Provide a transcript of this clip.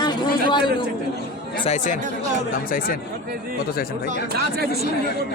চাইছেন? দাম চাইছেন? কত চাইছেন ভাই?